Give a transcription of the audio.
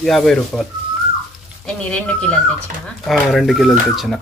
50 రూపాయలు. ఎన్ని? 2 కిలోలు తెచ్చినా? 2 కిలోలు తెచ్చిన.